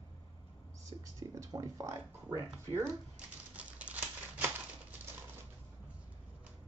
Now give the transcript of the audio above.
16 to 25, Grant Fuhr.